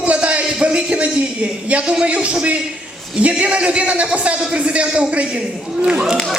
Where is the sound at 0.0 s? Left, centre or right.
Right.